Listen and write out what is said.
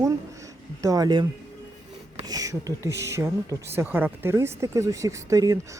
Далі, що тут іще? Ну, тут все характеристики з усіх сторін.